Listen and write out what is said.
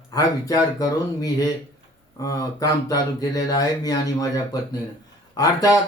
हा विचार करून मी हे काम चालू केलेलं आहे, मी आणि माझ्या पत्नीनं. अर्थात.